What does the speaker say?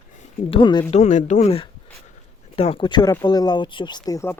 Дуне, дуне, дуне. Так, учора полила оцю, встигла.